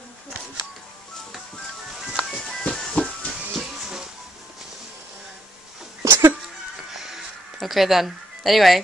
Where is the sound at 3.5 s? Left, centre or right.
Centre.